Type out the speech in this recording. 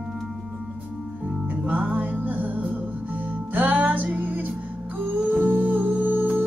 And my love does it good.